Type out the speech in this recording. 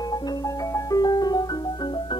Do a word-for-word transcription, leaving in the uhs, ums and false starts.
(no speech)